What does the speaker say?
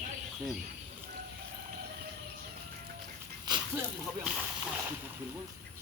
Same ভাবে আমরা মাছটিকে ফেলবো।